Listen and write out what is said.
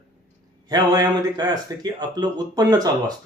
ह्या वयामध्ये काय असतं की आपलं उत्पन्न चालू असतं.